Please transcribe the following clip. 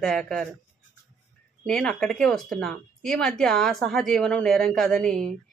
దయాకర్. నేను అక్కడికే వస్తున్నా. ఈ మధ్య సహజీవనం నేరం కాదని.